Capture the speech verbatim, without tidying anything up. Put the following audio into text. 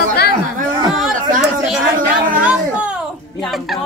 Tampoco.